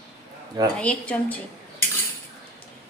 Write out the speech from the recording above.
હા, એક ચમચી.